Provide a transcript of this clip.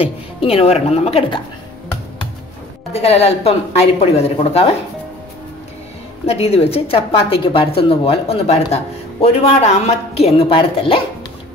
ഇങ്ങനെ ഒരെണ്ണം നമുക്കെടുക്കാം. അതുപോലെ അല്പം അരിപ്പൊടി വിതറി കൊടുക്കാവേ. എന്നിട്ട് ഇത് വെച്ച് ചപ്പാത്തിക്ക് പരത്തുന്ന പോലെ ഒന്ന് പരത്താം. ഒരുപാട് അമക്കി അങ്ങ് പരത്തല്ലേ.